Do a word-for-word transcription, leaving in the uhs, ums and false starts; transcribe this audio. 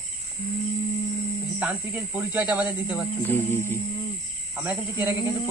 তান্ত্রিকের পরিচয়টা আমাদের দিতে পারছি। জি জি জি। আমরা কিন্তু এর আগে কিন্তু।